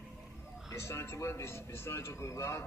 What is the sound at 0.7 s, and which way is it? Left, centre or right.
A man's voice, left.